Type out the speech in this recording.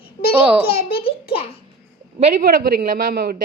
ஓ, வெடி போட போறீங்களா மாமா விட்ட?